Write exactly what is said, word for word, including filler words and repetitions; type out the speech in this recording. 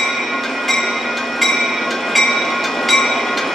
(no speech)